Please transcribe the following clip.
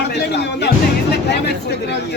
என்ன கிளைமேக்ஸ் கொடுத்துருக்கீங்க?